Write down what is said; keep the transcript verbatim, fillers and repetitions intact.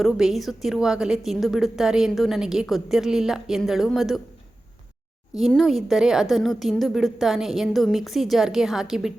ಬೇಯಿಸುತ್ತಿರುವಾಗಲೇ ತಿಂದು ಬಿಡುತ್ತಾರೆ ಎಂದು ನನಗೆ ಗೊತ್ತಿರಲಿಲ್ಲ ಎಂದಳು ಮಧು. ಇನ್ನೂ ಇದ್ದರೆ ಅದನ್ನು ತಿಂದು ಬಿಡುತ್ತಾನೆ ಎಂದು ಮಿಕ್ಸಿ ಜಾರ್ಗೆ ಹಾಕಿಬಿಟ್ಟೆ.